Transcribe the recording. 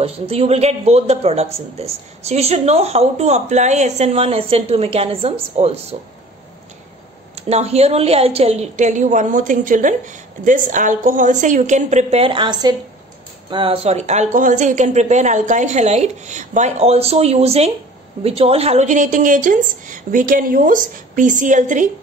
So you will get both the products in this. So you should know how to apply SN1, SN2 mechanisms also. Now here only I'll tell you one more thing, children. This alcohol, say you can prepare acid, alcohol say you can prepare alkyl halide by also using which all halogenating agents. We can use PCl3.